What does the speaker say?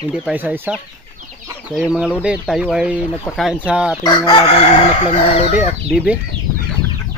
Hindi pa isa-isa. So yun mga lodi, tayo ay nagpakain sa ating mga alagang manok lang mga lodi at bibi.